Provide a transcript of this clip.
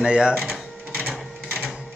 Nayaa.